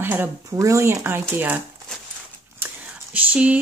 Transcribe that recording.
Had a brilliant idea. She